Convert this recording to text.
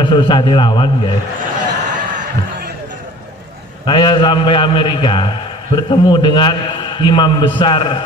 Susah dilawan ya. Saya sampai Amerika bertemu dengan imam besar.